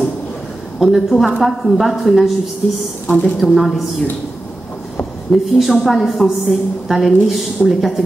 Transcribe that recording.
On ne pourra pas combattre une injustice en détournant les yeux. Ne figeons pas les Français dans les niches ou les catégories.